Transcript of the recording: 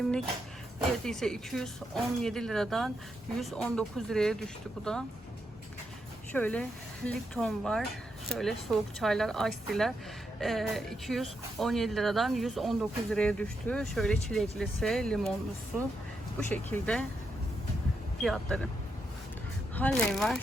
Fiyatı ise 217 liradan 119 liraya düştü bu da. Şöyle Lipton var. Şöyle soğuk çaylar, ice tea'ler 217 liradan 119 liraya düştü. Şöyle çileklisi, limonlusu, bu şekilde fiyatları. Halley var.